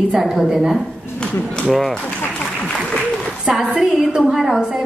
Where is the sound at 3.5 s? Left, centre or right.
Centre.